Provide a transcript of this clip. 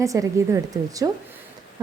ചിരകിയതും എടുത്ത് വെച്ചു.